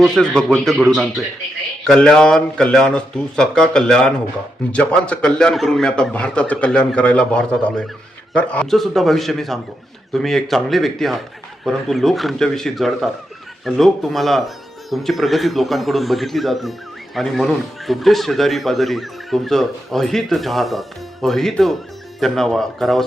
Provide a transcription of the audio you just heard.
Process भगवंत घडून आणतोय. कल्याण कल्याणस्तु, सबका कल्याण होगा. जपानचं कल्याण करून मी आता भारताचं कल्याण करायला भारतात आलोय. तर आमचं सुद्धा भविष्य मी सांगतो. तुम्ही एक चांगले व्यक्ती आहात, परंतु लोक तुमच्याविषयी जळतात. लोक तुम्हाला, तुमची प्रगती लोकांकडून बघितली जात नाही आणि म्हणून तुमचे शेजारी पाजारी तुमचं अहित चाहतात. अहित त्यांना करावं.